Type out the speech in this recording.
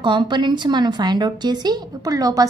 Components మనం find out చేసి ఇప్పుడు లో పాస్.